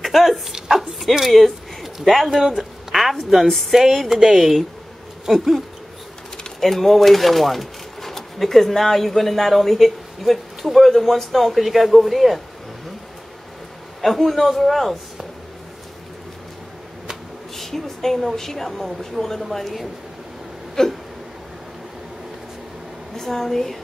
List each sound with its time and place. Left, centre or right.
0.0 s speech: centre
0.6 s dog: centre
1.3 s speech: centre
6.6 s speech: centre
14.0 s speech: centre
17.6 s a woman's voice: centre
23.1 s a woman's voice: centre